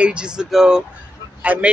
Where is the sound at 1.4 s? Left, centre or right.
Right.